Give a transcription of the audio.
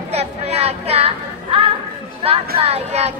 Praga a Baba Jaga.